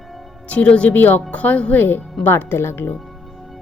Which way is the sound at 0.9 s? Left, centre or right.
Left.